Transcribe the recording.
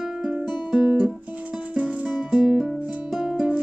(no speech)